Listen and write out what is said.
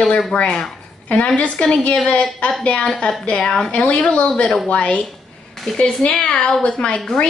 Brown. And I'm just going to give it up, down, up, down, and leave a little bit of white, because now with my green